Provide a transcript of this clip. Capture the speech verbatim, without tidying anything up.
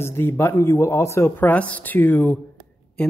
Is the button you will also press to